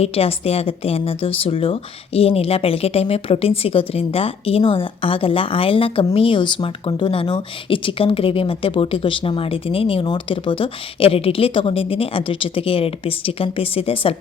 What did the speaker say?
Weight ಜಾಸ್ತಿ ಆಗುತ್ತೆ ಅನ್ನೋದು ಸುಳ್ಳು, ಏನಿಲ್ಲ. ಬೆಳಗ್ಗೆ ಟೈಮೇ ಪ್ರೋಟೀನ್ ಸಿಗೋದ್ರಿಂದ ಏನೂ ಆಗಲ್ಲ. ಆಯಿಲ್ನ ಕಮ್ಮಿ ಯೂಸ್ ಮಾಡಿಕೊಂಡು ನಾನು ಈ ಚಿಕನ್ ಗ್ರೇವಿ ಮತ್ತು ಬೋಟಿ ಗೊಜ್ಜನ್ನ ಮಾಡಿದ್ದೀನಿ. ನೀವು ನೋಡ್ತಿರ್ಬೋದು, 2 ಇಡ್ಲಿ ತೊಗೊಂಡಿದ್ದೀನಿ, ಅದ್ರ ಜೊತೆಗೆ 2 piece chicken piece ಇದೆ, ಸ್ವಲ್ಪ.